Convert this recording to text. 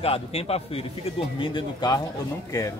Gado, quem pra feira e fica dormindo dentro do carro, eu não quero.